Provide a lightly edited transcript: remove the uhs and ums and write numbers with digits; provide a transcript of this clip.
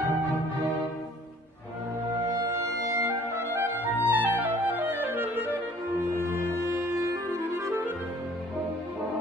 (no speech)